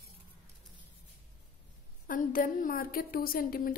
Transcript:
And then mark a 2 cm.